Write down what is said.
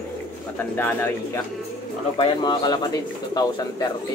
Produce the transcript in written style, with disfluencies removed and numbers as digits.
Matanda na rin siya. Ano pa yan mga kalapatids? 2013.